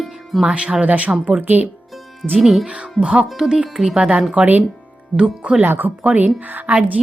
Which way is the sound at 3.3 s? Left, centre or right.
Centre.